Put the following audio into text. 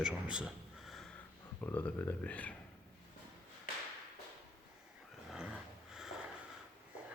Hamısı. Burada da belə bir.